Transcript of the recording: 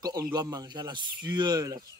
Qu'on doit manger à la sueur, la